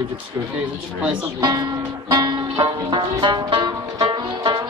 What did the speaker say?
Obscure keys. Just play something.